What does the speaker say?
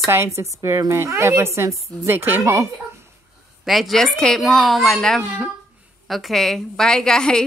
Science experiment ever since they came home. They just came home. I never. Okay, bye guys.